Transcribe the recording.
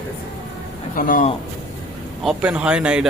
এখনো ওপেন হয় না এটা।